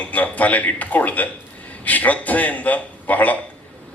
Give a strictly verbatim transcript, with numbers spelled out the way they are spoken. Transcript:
ತಲೆಯಲ್ಲಿ ಇಟ್ಕೊಳ್ಳದೆ ಶ್ರದ್ಧೆಯಿಂದ ಬಹಳ.